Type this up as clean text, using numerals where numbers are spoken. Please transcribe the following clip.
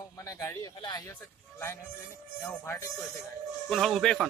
মানে গাড়ী এফালে আহি আছে লাইন হৈ পেলাই, তেওঁ অভাৰটেক কৰিছে গাড়ী। কোনখন, উবেৰখন?